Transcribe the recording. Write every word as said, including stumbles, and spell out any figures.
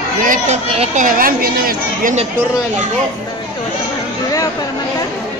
Estos, estos se van, viene, viene el turno de las dos. Voy a tomar un video para mandar.